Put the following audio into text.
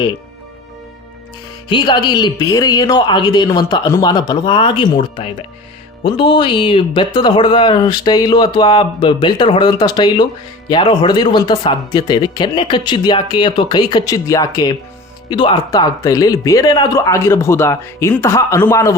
ಹೀಗಾಗಿ ಇಲ್ಲಿ ಬೇರೆ ಏನೋ ಆಗಿದೆ ಎನ್ನುವಂಥ ಅನುಮಾನ ಬಲವಾಗಿ ಮೂಡ್ತಾ ಇದೆ. ಒಂದು ಈ ಬೆತ್ತದ ಹೊಡೆದ ಸ್ಟೈಲು ಅಥವಾ ಬೆಲ್ಟಲ್ಲಿ ಹೊಡೆದಂಥ ಸ್ಟೈಲು ಯಾರೋ ಹೊಡೆದಿರುವಂಥ ಸಾಧ್ಯತೆ ಇದೆ. ಕೆನ್ನೆ ಕಚ್ಚಿದ್ ಯಾಕೆ ಅಥವಾ ಕೈ ಕಚ್ಚಿದ್ ಯಾಕೆ, ಇದು ಅರ್ಥ ಆಗ್ತಾ ಇಲ್ಲ. ಇಲ್ಲಿ ಬೇರೆ ಏನಾದರೂ ಆಗಿರಬಹುದಾ? ಇಂತಹ ಅನುಮಾನವು.